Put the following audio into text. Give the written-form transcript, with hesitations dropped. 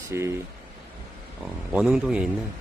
원흥동에 있는